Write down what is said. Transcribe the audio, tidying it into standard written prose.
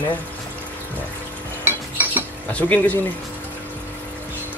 Ya. Masukin ke sini.